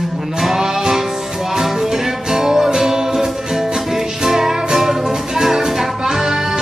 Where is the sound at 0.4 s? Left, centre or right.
Centre.